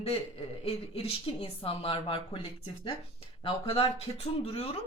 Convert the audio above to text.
Erişkin insanlar var kolektifte. Ya o kadar ketum duruyorum.